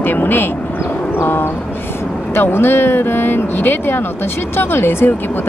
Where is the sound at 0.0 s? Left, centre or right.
Left.